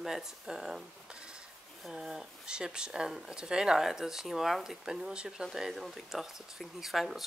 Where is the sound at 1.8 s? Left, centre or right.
Centre.